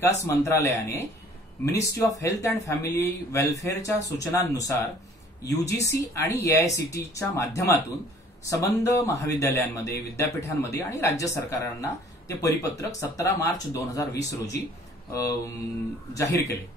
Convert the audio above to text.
विकास मंत्रालयाने Ministry of Health and Family वेलफेअरच्या सूचनांनुसार UGC आणि AICTच्या माध्यमातून संबंध महाविद्यालयांमध्ये, विद्यापीठांमध्ये आणि राज्य सरकारांना ते परिपत्रक 17 मार्च 2020 रोजी जाहीर केले.